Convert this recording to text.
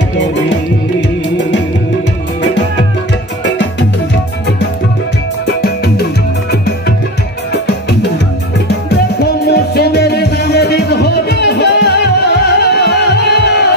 দেখো মুর্শিদের নামে।